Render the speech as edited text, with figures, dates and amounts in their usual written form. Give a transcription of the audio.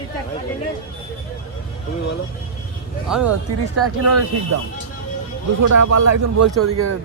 তুমি বলো। আমি 30 টাকা কিলো হলে ঠিক দাম, 200 টাকা পারলে একজন বলছে ওদিকে।